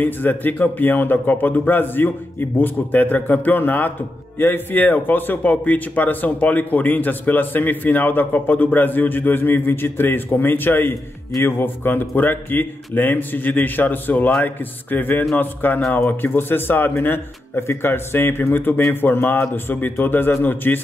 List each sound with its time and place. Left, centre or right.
0.0 s speech: left